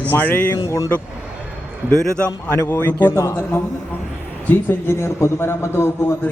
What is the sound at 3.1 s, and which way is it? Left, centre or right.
Speech, left.